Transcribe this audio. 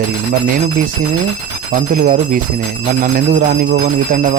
జరిగింది. మరి నేను బీసీనే, పంతులు గారు బీసీనే, మరి నన్ను ఎందుకు రానివ్వని వితండ?